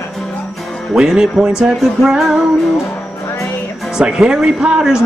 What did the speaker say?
When it points at the ground, it's like Harry Potter's.